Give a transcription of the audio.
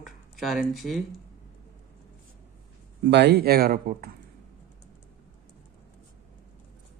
4 inch by 11 foot.